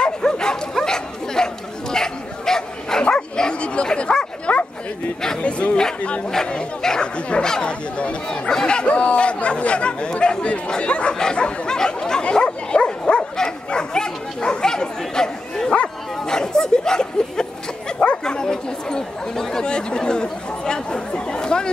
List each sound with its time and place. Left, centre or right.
0.0 s dog: centre
3.0 s bow-wow: left
5.4 s speech: left
7.4 s speech: centre
8.0 s speech: left
8.5 s speech: centre
8.8 s speech: left
11.1 s bow-wow: left
16.3 s a sound: centre
18.2 s chatter: centre